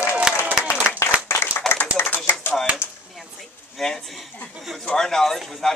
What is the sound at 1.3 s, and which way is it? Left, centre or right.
Clapping, left.